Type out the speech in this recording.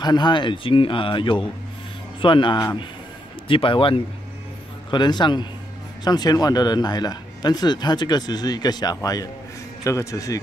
看它已经有算几百万，可能上千万的人来了，但是它这个只是一个小花园，这个只是一。